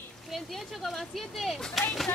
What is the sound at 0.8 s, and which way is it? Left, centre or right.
Speech, centre.